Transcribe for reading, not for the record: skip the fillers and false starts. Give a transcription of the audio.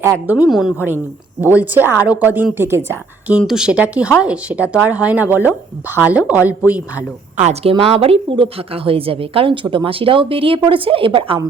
একদমই মন ভরেনি, বলছে আরও কদিন থেকে যা, কিন্তু সেটা কি হয়? সেটা তো আর হয় না বলো। ভালো অল্পই ভালো। আজকে মা বাড়ি পুরো ফাঁকা হয়ে যাবে, কারণ ছোট মাসিরাও বেরিয়ে পড়েছে। এবার আমরা।